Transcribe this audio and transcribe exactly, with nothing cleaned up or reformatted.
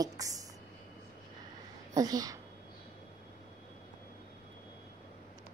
X. Okay.